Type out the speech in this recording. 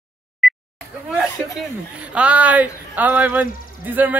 Where are you kidding? Hi, I'm Ivan. These are my